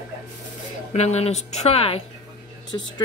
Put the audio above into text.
But I'm going to try to